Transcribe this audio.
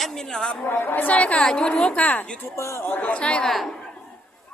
ดมินเหรอครับ ไม่ใช่ค่ะ YouTube ค่ะ ยูทูบเบอร์โอเค ใช่ค่ะ